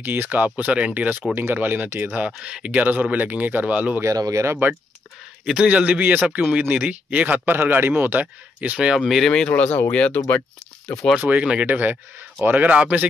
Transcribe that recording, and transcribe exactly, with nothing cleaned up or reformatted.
कि इसका आपको sir anti rust coating करवा लेना चाहिए था, ग्यारह सौ रुपये लगेंगे करवा लो वगैरह वगैरह। बट इतनी जल्दी भी ये सब की उम्मीद नहीं थी। एक हद पर हर गाड़ी में होता है, इसमें अब मेरे में ही थोड़ा सा हो गया तो, but of course वो एक नेगेटिव है। और अगर आप में से।